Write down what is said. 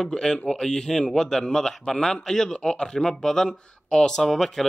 Go-een oo ay yihiin waddan madax bannaan, iyada oo arrimo badan oo sababo kala.